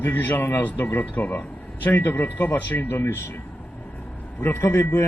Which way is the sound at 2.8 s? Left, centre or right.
Left.